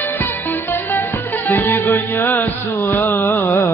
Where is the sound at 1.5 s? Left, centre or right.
Left.